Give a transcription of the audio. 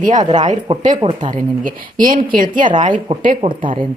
ಅದು ರಾಯರು ಕೊಟ್ಟೇ ಕೊಡ್ತಾರೆ ನಿನಗೆ. ಏನು ಕೇಳ್ತೀಯ ರಾಯರು ಕೊಟ್ಟೇ ಕೊಡ್ತಾರೆ ಅಂತ.